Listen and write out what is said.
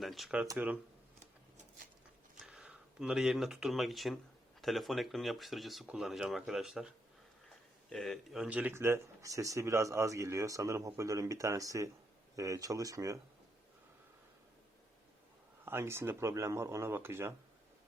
Çıkartıyorum. Bunları yerine tutturmak için telefon ekranı yapıştırıcısı kullanacağım arkadaşlar. Öncelikle sesi biraz az geliyor. Sanırım hoparlörün bir tanesi çalışmıyor. Hangisinde problem var ona bakacağım.